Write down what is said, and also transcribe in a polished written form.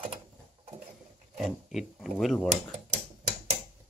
And it will work.